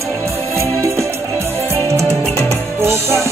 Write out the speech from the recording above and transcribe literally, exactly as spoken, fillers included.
โอกา